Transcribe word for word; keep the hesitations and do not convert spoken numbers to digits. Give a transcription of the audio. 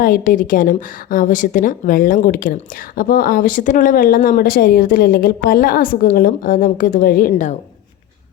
ആയിട്ടിരിക്കാനും ആവശ്യത്തിന് വെള്ളം കുടിക്കണം. അപ്പോൾ ആവശ്യത്തിനുള്ള വെള്ളം നമ്മുടെ ശരീരത്തിലില്ലെങ്കിൽ പല അസുഖങ്ങളും നമുക്ക് ഇതുവഴി ഉണ്ടാവും.